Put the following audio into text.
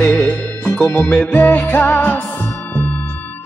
Cómo me dejas.